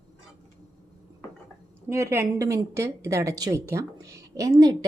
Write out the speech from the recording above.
ഇനി ഒരു 2 മിനിറ്റ് ഇത് അടച്ചു വയ്ക്കാം. എന്നിട്ട്